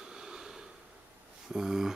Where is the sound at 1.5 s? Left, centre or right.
Centre.